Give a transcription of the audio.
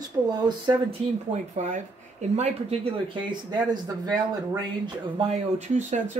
Below 17.5. In my particular case, that is the valid range of my O2 sensor.